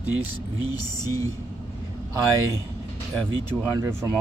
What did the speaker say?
This VCI V200 from